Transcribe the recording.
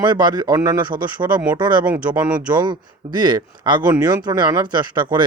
বাড়ির অন্যান্য সদস্যরা মোটর এবং জমানো জল দিয়ে আগুন নিয়ন্ত্রণে আনার চেষ্টা করে।